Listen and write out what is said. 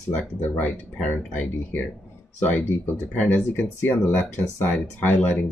Selected the right parent ID here. So ID equal to parent. As you can see on the left hand side, it's highlighting.